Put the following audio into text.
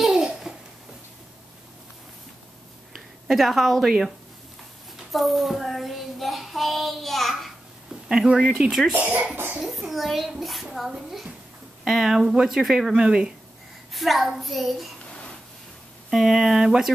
Adele, how old are you? 4.5. And who are your teachers? Miss Lauren, Miss Robin. And what's your favorite movie? Frozen. And what's your